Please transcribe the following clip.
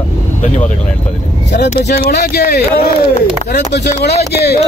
ಧನ್ಯವಾದಗಳನ್ನ ಹೇಳ್ತಾ ಇದ್ದೀನಿ. ಶರತ್ ಬಚ್ಚೇಗೌಡಗೆ, ಶರತ್ ಬಚ್ಚೇಗೌಡಗೆ.